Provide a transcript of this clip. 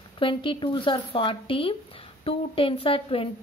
20 twos are 40, 2 tens are 20.